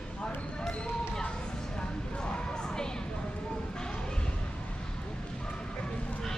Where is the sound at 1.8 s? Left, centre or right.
Left.